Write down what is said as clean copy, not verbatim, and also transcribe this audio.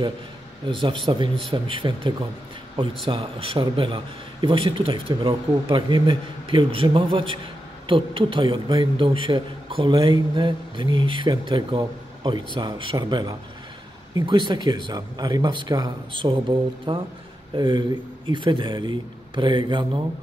Za wstawiennictwem świętego ojca Szarbela. I właśnie tutaj w tym roku pragniemy pielgrzymować. To tutaj odbędą się kolejne dni świętego ojca Szarbela. In questa chiesa, a Rimavská Sobota, i fedeli pregano.